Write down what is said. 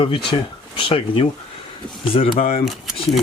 Całkowicie przegnił. Zerwałem.